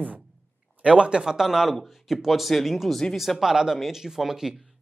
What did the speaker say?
É o artefato análogo, que pode ser ali, inclusive, separadamente, de forma que